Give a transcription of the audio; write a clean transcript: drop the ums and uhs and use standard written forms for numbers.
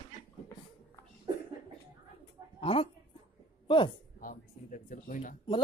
हाँ बस। हाँ, चलो कोई ना। मतलब।